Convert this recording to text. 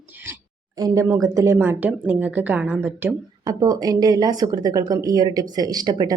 എന്റെ മുഖത്തിലെ മാറ്റം നിങ്ങൾക്ക് കാണാൻ പറ്റും. അപ്പോൾ എന്റെ എല്ലാ സുഹൃത്തുക്കൾക്കും ഈ ഒരു ടിപ്സ് ഇഷ്ടപ്പെട്ടെന്ന്.